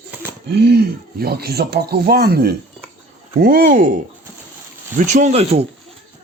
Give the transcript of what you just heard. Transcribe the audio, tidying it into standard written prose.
Jaki zapakowany! Uuu! Wyciągaj to!